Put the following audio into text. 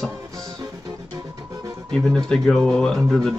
Even if they go under the